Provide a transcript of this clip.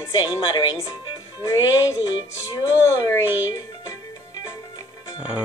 Insane mutterings. Pretty jewelry.